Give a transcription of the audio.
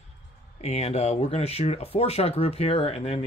And we're going to shoot a 4-shot group here, and then